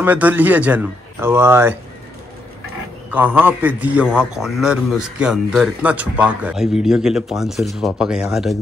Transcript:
में तो लिए जन्म। भाई कहाँ पे दिए, वहाँ कॉर्नर में उसके अंदर इतना छुपा कर। भाई वीडियो के लिए 500 रुपये पापा का यहाँ रख।